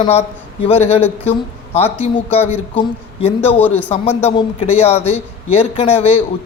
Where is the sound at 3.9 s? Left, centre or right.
Left.